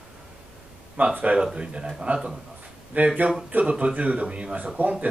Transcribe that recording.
まあ使い勝手いいんじゃないかなと思います。で、今日ちょっと途中でも言いましたコンテン